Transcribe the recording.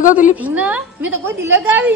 લગાવતી lipstick? ના, મેં તો કોઈ દી લગાવી.